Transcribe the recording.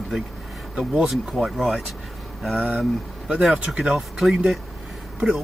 That wasn't quite right. But now I've took it off, cleaned it, put it all